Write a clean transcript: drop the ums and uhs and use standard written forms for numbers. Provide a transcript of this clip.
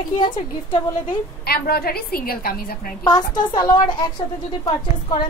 কি আছে গিফটটা বলে দিই। এমব্রয়ডারি সিঙ্গেল কামিজ আপনার। পাঁচটা সালোয়ার একসাথে যদি পারচেজ করেন।